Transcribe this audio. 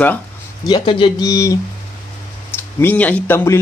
Dia akan jadi minyak hitam boleh.